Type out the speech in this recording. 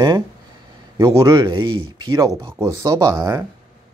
요거를 A, B라고 바꿔 써봐.